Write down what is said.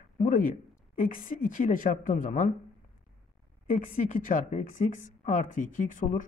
Burayı eksi 2 ile çarptığım zaman eksi 2 çarpı eksi x artı 2x olur.